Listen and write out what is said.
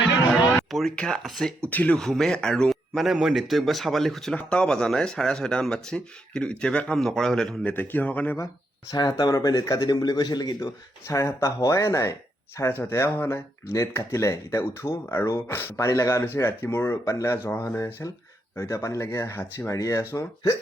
পৰীক্ষা আছে, উঠিলোঁ ঘুমে। আৰু মানে মই নেটটো একবাৰ চাবলৈ খুজিছিলোঁ, 7টাও বজা নাই, 6:30মান বাজছি, কিন্তু এতিয়া পৰা কাম নকৰা হ'লে দেখোন নেটে। কিহৰ কাৰণে বা? 7:30মানৰ পৰা নেট কাটি দিম বুলি কৈছিলে, কিন্তু 7:30 হোৱাই নাই, 6:30টাই হোৱা নাই, নেট কাটিলে। এতিয়া উঠো আৰু পানী লগা হৈছে, ৰাতি মোৰ পানী লগা জ্বৰ হৈ আছিল আৰু এতিয়া পানী লাগি হাঁচি মাৰিয়ে আছোঁ।